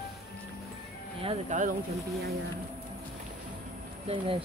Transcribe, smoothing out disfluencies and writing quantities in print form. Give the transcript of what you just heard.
哎呀，就搞在龙泉边仔遐。这个。